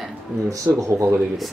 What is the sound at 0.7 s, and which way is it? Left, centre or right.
Speech, right.